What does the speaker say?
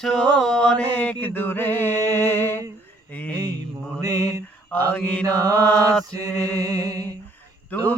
অনেক দূরে, এই মনের আঙিনা ছেড়ে। তুমি।